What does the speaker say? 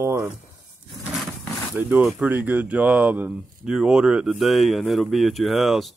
Farm. They do a pretty good job, and you order it today and it'll be at your house.